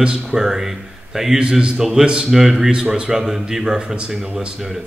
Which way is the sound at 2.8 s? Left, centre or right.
Right.